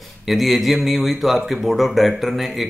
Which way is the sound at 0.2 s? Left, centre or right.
Centre.